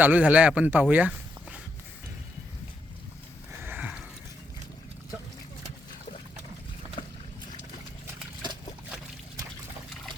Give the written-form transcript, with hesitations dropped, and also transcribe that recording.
चालू झाला आहे, आपण पाहूया.